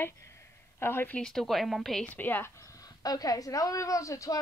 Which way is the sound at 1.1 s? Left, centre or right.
Centre.